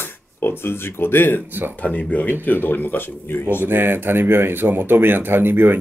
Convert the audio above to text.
交通事故で谷病院っていうところに昔入院して。僕ね、谷病院、そう、本宮谷病院。